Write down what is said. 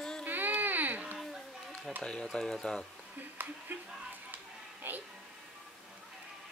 うん。やだやだやだ。はい。